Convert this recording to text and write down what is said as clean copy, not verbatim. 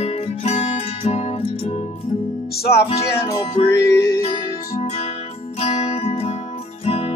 Soft, gentle breeze.